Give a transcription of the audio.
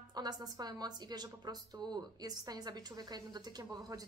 Ona zna swoją moc i wie, że po prostu jest w stanie zabić człowieka jednym dotykiem, bo wychodzi.